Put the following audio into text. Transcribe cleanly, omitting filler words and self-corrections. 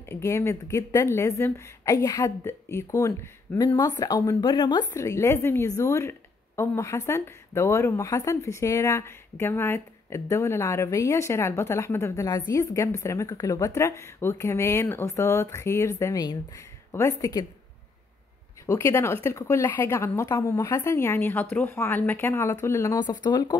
جامد جدا. لازم اي حد يكون من مصر أو من بره مصر لازم يزور ام حسن، دوار ام حسن في شارع جامعة الدول العربية، شارع البطل أحمد عبد العزيز، جنب سيراميكا كليوباترا، وكمان قصاد خير زمان. وبس كده. وكده أنا قلت لكم كل حاجة عن مطعم ام حسن، يعني هتروحوا على المكان على طول اللي أنا وصفته لكم.